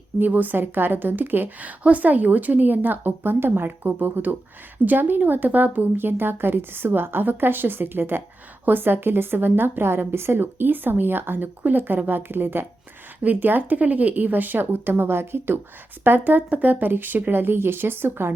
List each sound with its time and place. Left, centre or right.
0.2 s a woman's voice: right